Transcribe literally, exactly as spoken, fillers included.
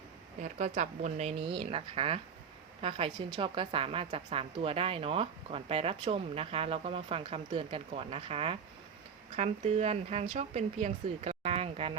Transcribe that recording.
แอดก็จับบนในนี้นะคะ ถ้าใครชื่นชอบก็สามารถจับ สาม ตัวได้เนาะก่อนไปรับชมนะคะ เราก็มาฟังคำเตือนกันก่อนนะคะ คำเตือนทางช่องเป็นเพียงสื่อกลางการ